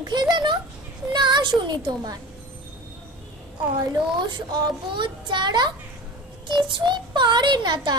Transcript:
মুখে যেন না শুনি তোমার। অলস অবোধ যারা কিছুই পারে না।